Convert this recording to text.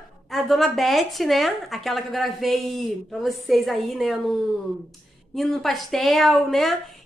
A Dona Beth, né? Aquela que eu gravei pra vocês aí, né? Indo no pastel, né?